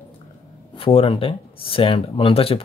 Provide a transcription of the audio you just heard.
4 అంటే శాండ్. మనంతా.